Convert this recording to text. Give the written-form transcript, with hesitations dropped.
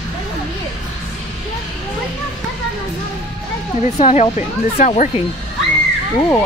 Maybe it's not helping. It's not working. Ooh,